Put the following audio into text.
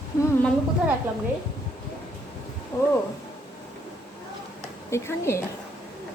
আমি কোথায় রাখলাম রে? ও এখানে।